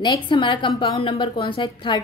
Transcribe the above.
Next हमारा compound number कौन सा है?